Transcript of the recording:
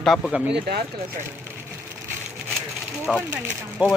Top கம்மி. Dark colour sir. Top.